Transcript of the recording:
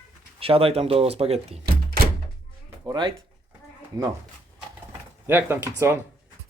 Siadaj tam do spaghetti. Alright? No. Jak tam, Kitson?